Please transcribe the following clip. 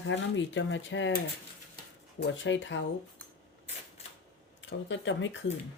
คะน้ำหมีจะมาแช่ หัวไชเท้า เขาก็จะไม่คืน